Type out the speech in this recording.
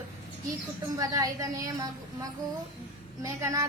ಈ ಕುಟುಂಬದ ಐದನೆಯ ಮಗು ಮೇಘನಾ.